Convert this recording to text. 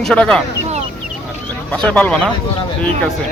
300 টাকা। আচ্ছা, বাসায় পালবা না? ঠিক আছে।